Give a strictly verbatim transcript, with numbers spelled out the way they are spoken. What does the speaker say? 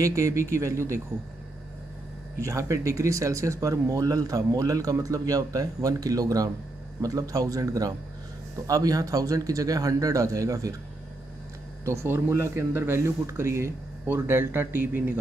के बी की वैल्यू देखो, यहाँ पे डिग्री सेल्सियस पर मोलल था, मोलल का मतलब क्या होता है वन किलोग्राम, मतलब थाउजेंड ग्राम। तो अब यहाँ थाउजेंड की जगह हंड्रेड आ जाएगा फिर। तो फॉर्मूला के अंदर वैल्यू पुट करिए और delta T B निकाल।